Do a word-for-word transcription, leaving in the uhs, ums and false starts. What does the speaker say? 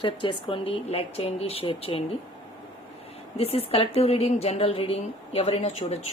Subscribe చేసుకోండి, like చేయండి, share చేయండి. This is collective reading, general reading, ఎవరైనా చూడొచ్చు.